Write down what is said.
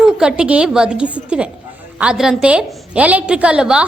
ಕಟ್ಟಿಗೆ ಒದಗಿಸುತ್ತಿವೆ. ಅದರಂತೆ ಎಲೆಕ್ಟ್ರಿಕಲ್.